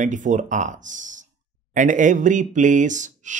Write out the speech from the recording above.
24 hours. And every place